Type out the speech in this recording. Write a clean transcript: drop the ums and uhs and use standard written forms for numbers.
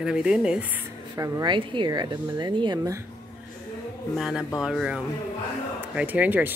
Gonna be doing this from right here at the Millennium Manor Ballroom, right here in Georgetown.